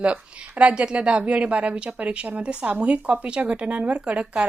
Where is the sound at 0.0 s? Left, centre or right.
Right.